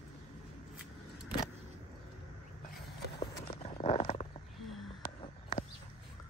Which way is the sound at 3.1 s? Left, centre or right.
Centre.